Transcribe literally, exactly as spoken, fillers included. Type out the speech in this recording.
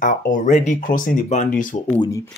Are already crossing the boundaries for Ooni.